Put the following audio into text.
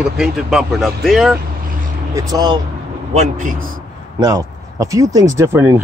The painted bumper. Now there, it's all one piece. Now, a few things different in